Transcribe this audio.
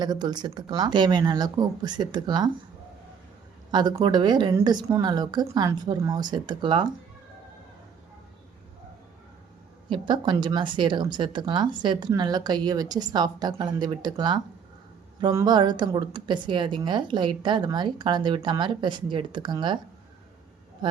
மிளகுத்தூள் சேர்த்துக்கலாம். தேவையான அளவுக்கு உப்பு சேர்த்துக்கலாம். அது கூடவே 2 ஸ்பூன் அளவுக்கு கார்ன்ஃப்ளவர் மாவு சேர்த்துக்கலாம். இப்போ கொஞ்சமாக சீரகம் சேர்த்துக்கலாம். சேர்த்துட்டு நல்லா கையை வச்சு சாஃப்டாக கலந்து விட்டுக்கலாம். ரொம்ப அழுத்தம் கொடுத்து பிசையாதீங்க. லைட்டாக அது மாதிரி கலந்து விட்ட மாதிரி பிசைஞ்சு எடுத்துக்கோங்க.